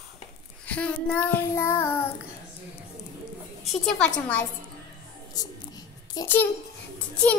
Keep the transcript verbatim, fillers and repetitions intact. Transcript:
Un nou vlog. Și ce facem azi? Cine, cine?